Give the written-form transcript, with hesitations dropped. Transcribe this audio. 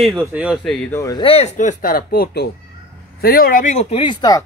Señores seguidores, esto es Tarapoto. Señor amigo turista,